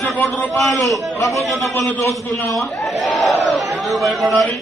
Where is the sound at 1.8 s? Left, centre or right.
Left.